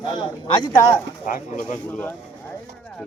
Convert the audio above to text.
அஜிதா. டாக்டர்ல தான் கொடுவா.